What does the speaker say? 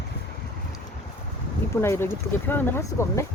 이쁜 아이를 이쁘게 표현을 할 수가 없네.